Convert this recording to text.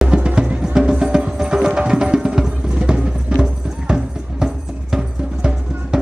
(no speech)